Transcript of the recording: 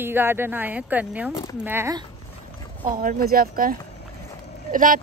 Tea garden आए हैं कन्यम, मैं और मुझे आपका रात।